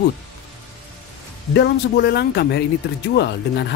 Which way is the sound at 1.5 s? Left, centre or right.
Left.